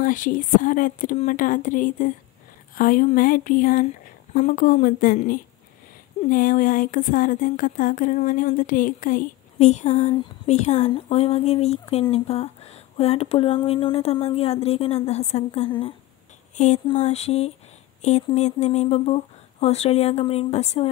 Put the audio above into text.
මාෂි, සාරා ඇත්තටම මට ආදරෙයිද? Are you mad, Vihan? මම කොහොමද දන්නේ? නෑ, ඔයා එක්ක සාරා දැන් කතා කරනවනේ හොඳට, ඒකයි. විහාන්, විහාන්, ඔය වගේ වීක් වෙන්න එපා. ඔයාට පුළුවන් වෙන්න ඕන තමන්ගේ ආදරය ගැන අදහසක් ගන්න. ඒත් මාෂි. ඒත් මේත් නෙමෙයි බබෝ. ඕස්ට්‍රේලියා ගමනින් පස්සේ.